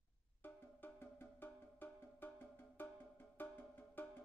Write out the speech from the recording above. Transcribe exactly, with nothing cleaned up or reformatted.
(no speech)